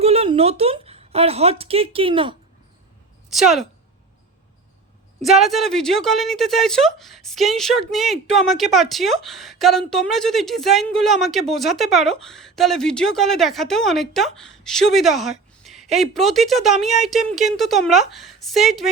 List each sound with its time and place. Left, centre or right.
0.0 s speech: right
3.2 s a woman's voice: centre
5.2 s a woman's voice: centre